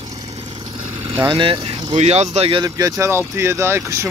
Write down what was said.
Yani bu yaz da gelip geçer, 6-7 ay kışın.